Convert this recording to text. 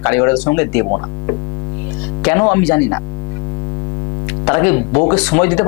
কারিগরের সঙ্গে দেবো না। কেন আমি জানি না। তারা কি বউকে সময় দিতে?